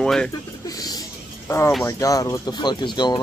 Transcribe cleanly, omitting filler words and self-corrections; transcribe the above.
Way. Oh my god, what the fuck is going on?